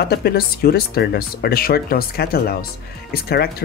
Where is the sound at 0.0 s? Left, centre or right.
Left.